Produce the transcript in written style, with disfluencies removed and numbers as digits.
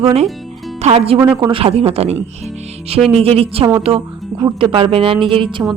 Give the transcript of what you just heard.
জীবনে কোনো স্বাধীনতা নেই। সে নিজের ইচ্ছা মতো ঘুরতে পারবে না, নিজের ইচ্ছা মতো।